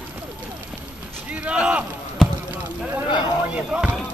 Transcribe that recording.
Gira!